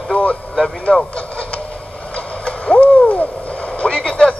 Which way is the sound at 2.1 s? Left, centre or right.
Left.